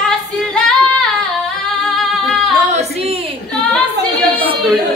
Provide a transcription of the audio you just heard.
Sila! No, si! No, si!